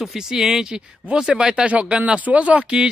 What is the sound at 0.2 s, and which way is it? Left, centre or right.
Speech, centre.